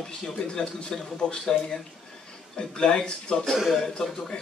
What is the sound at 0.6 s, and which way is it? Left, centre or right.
Speech, left.